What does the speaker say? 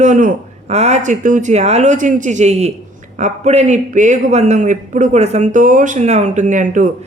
ఆచితూచి ఆలోచించి చెయ్యి. అప్పుడే నీ పేగుబంధం ఎప్పుడు కూడా సంతోషంగా ఉంటుంది అంటూ.